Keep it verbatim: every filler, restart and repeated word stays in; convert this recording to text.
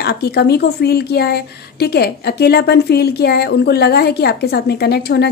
आपकी कमी को फील किया है, ठीक है, अकेलापन फील किया है, उनको लगा है कि आपके साथ में कनेक्ट होना।